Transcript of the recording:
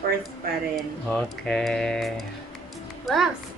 Perth pa rin. Okay. Wow.